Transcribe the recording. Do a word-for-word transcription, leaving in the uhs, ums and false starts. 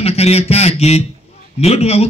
Na karĩa kangĩ nĩ ũndũ wa.